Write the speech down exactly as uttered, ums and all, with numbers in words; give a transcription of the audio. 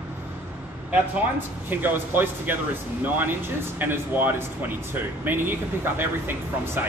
Our tines can go as close together as nine inches and as wide as twenty-two, meaning you can pick up everything from, say,